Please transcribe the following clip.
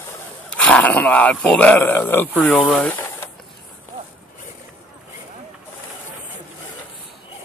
I don't know how I pulled that out. That was pretty all right.